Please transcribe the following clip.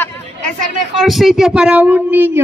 Es el mejor sitio para un niño.